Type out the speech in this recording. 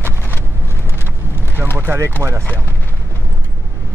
Tu vas monter avec moi, Nasser.